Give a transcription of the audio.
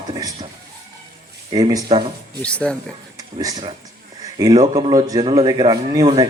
ఇస్తాను. ఏమిస్తాను? విశ్రాంతి. విశ్రాంతి. ఈ లోకంలో జనుల దగ్గర అన్నీ ఉన్నాయి.